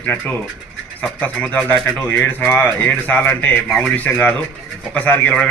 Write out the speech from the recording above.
సప్త సముద్రాలు దాటినట్టు 7 సార్లు అంటే మామూలు విషయం కాదు. ఒక్కసారి గెలవడం.